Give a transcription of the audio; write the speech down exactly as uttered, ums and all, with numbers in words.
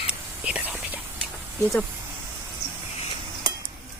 यो चाहिँ।